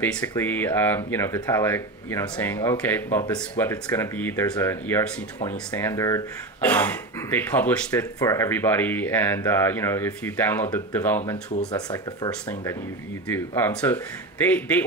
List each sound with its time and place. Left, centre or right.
0.3 s speech: centre
13.3 s speech: centre